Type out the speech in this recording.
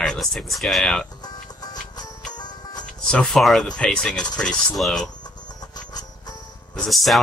Alright, let's take this guy out. So far, the pacing is pretty slow. There's a sound.